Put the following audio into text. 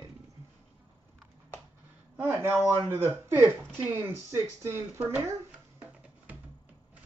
All right, now on to the 15-16 Premier.